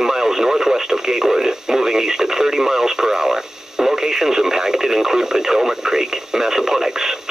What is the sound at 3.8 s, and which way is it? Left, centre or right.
Radio, centre.